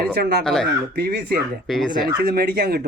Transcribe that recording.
തനിച്ചുണ്ടാക്കാവുന്നുള്ളൂ. PVC അല്ലേ, നമുക്ക് തനിച്ചിത് മേടിക്കാൻ കിട്ടും.